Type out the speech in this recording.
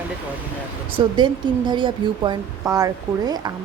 So then Tindharia view point পার করে।